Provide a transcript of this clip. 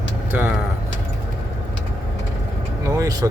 Так. Ну і що?